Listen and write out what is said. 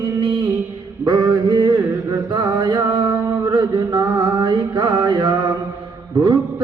બહિર્ગતાયામ વ્રજનાયિકાયામ ભુક્ત.